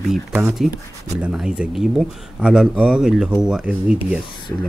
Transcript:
B بتاعتي اللي أنا عايز أجيبه على ال R اللي هو ال radius اللي.